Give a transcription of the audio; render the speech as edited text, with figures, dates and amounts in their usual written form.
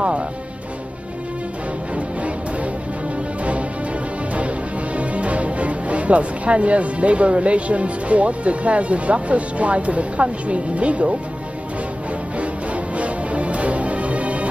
Hour. Plus, Kenya's Labor Relations Court declares the doctor's strike in the country illegal.